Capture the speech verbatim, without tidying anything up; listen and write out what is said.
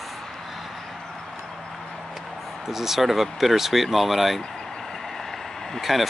This is sort of a bittersweet moment. I, I'm kind of